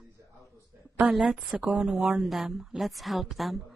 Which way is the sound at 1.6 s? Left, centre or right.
Centre.